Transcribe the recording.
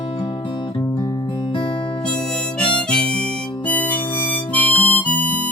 (no speech)